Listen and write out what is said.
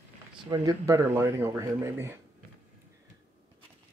See if I can get better lighting over here, maybe.